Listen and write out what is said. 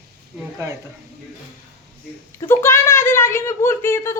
मग काय तर. तू काय ना आधी लागली, मी बोलते तर.